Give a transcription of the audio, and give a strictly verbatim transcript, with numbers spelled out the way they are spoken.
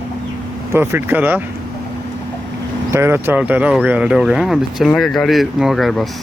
पूरा फिट करा, टायर अच्छा टायर हो गया, रेडी हो गया। अभी चलने का गाड़ी मौका है बस।